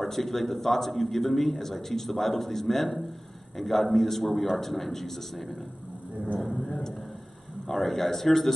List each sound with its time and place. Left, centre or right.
0.0 s a man's voice: centre
6.2 s speech: left
7.6 s speech: centre